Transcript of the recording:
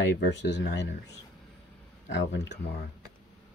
Versus Niners. Alvin Kamara.